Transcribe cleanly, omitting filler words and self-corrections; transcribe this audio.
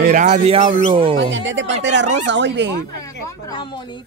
Era diablo. Para que andes de Pantera Rosa hoy, ve.